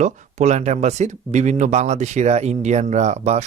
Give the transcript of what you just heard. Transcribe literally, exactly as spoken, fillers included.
Poland এম্বাসির বিভিন্ন বাংলাদেশিরা, ইন্ডিয়ানরা বা।